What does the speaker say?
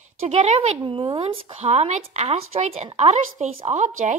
Together with moons, comets, asteroids, and other space objects,